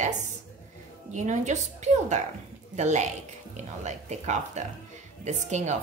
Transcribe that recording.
This, you know, and just peel the leg, you know, like take off the skin of.